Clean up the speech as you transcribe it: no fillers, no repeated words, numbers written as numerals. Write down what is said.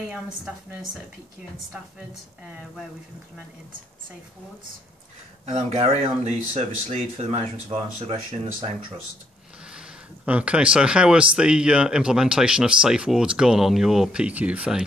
I'm a staff nurse at a PICU in Stafford, where we've implemented Safewards. And I'm Gary, I'm the service lead for the management of violence aggression in the same trust. Okay, so how has the implementation of Safewards gone on your PICU, Faye?